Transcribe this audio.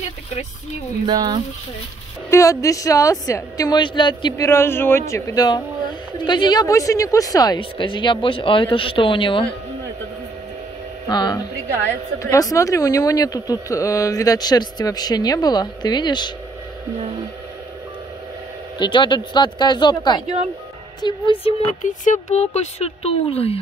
Это красивые, Да. Слушай. Ты отдышался? Ты мой сладкий пирожочек, да. Скажи, я больше не кусаюсь. Скажи, я больше... А это что у него? Ну, этот напрягается прям. Посмотри, у него нету тут, видать, шерсти вообще не было. Ты видишь? Да. Ты что тут, сладкая зобка? Пойдем. Ты, боже мой, ты собака сутулая.